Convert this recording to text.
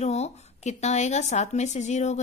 कितना आएगा, 7 में से 0।